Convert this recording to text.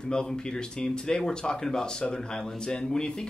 The Melvin Peters team. Today we're talking about Southern Highlands, and when you think